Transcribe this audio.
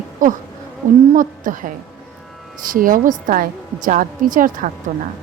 ওহ উন্মত্ত হয়। সে অবস্থায় জাত বিচার থাকতো না।